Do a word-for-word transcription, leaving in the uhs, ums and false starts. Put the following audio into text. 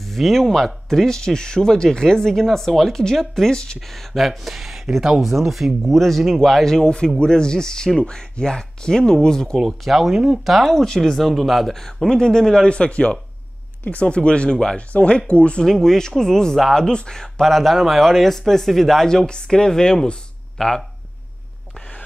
Vi uma triste chuva de resignação. Olha que dia triste, né? Ele está usando figuras de linguagem ou figuras de estilo. E aqui no uso coloquial ele não está utilizando nada. Vamos entender melhor isso aqui, ó. O que são figuras de linguagem? São recursos linguísticos usados para dar maior expressividade ao que escrevemos, tá?